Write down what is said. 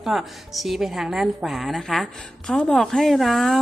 ก็ชี้ไปทางด้านขวานะคะ เขาบอกให้เรา